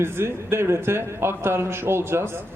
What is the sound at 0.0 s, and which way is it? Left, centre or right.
A man's voice, right.